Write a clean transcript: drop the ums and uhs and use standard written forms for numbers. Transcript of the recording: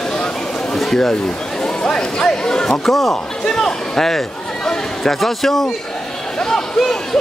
Qu'est-ce qu'il a, lui? Encore? Eh, fais attention.